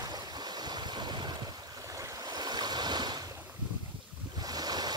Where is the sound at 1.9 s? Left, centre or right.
Right.